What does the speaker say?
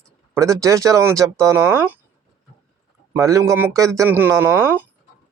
ఇప్పుడైతే టేస్ట్ ఎలా ఉందో చెప్తాను. మళ్ళీ ఇంకో ముక్క అయితే తింటున్నాను.